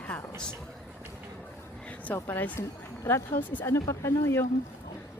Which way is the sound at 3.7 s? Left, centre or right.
Left.